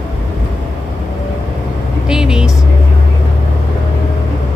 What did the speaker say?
Davies.